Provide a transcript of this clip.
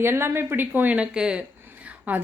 எல்லாமே பிடிக்கும் எனக்கு.